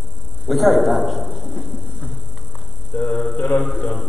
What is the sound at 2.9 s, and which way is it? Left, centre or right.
Mantra, left.